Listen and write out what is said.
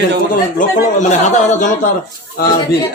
কত লক্ষ লক্ষ মানে হাজার হাজার জনতার ভিড়।